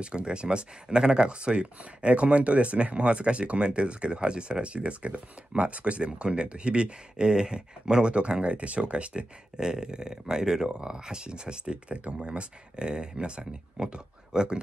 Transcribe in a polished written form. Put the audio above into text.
ろしくお願いします。なかなかそういう、コメントですね。もう恥ずかしいコメントですけど、恥さらしいですけど、まあ少しでも訓練と日々、物事を考えて紹介して、まあいろいろ発信させていきたいと思います。皆さんにもっとお役に